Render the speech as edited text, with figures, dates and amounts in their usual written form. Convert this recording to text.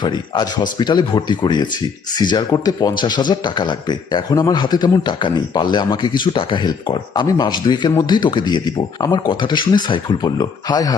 আজ হসপিটালে ভর্তি করিয়েছি, সিজার করতে 50,000 টাকা লাগবে। এখন আমার হাতে তেমন টাকা নেই, পারলে আমাকে কিছু টাকা হেল্প কর, আমি মাস দুয়েকের মধ্যেই তোকে দিয়ে দিব। আমার কথাটা শুনে সাইফুল বলল, হায় হায়।